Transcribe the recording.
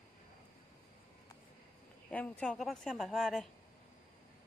Em cho các bác xem bản hoa đây.